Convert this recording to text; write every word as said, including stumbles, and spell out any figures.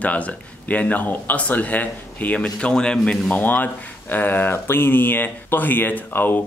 ممتازة، لأنه أصلها هي متكونة من مواد آه، طينية طهيت أو.